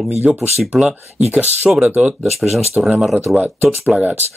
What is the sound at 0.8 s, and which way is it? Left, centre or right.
Speech, right.